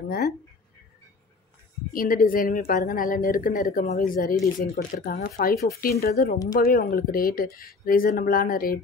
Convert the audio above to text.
இந்த டிசைனுமே பாருங்கள், நல்லா நெருக்க நெருக்கமாகவே ஜரி டிசைன் கொடுத்துருக்காங்க. 550ன்றது ரொம்பவே உங்களுக்கு ரேட்டு ரீசனபிளான ரேட்டு.